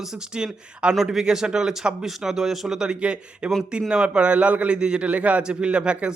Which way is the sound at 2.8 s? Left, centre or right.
Right.